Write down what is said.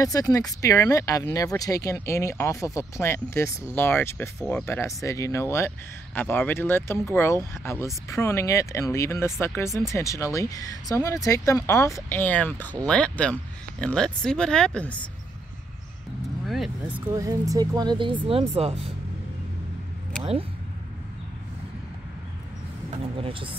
It's an experiment. I've never taken any off of a plant this large before, but I said, you know what? I've already let them grow. I was pruning it and leaving the suckers intentionally. So I'm going to take them off and plant them, and let's see what happens. All right, let's go ahead and take one of these limbs off. One. And I'm going to just